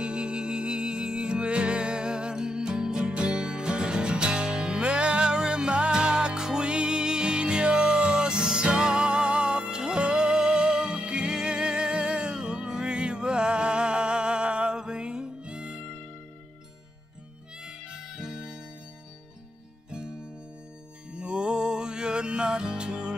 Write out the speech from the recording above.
Mary, my queen, your soft hug is reviving. No, you're not too